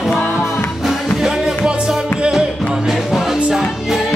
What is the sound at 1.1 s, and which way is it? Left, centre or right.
Music, centre.